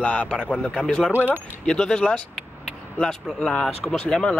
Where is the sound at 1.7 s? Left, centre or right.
Centre.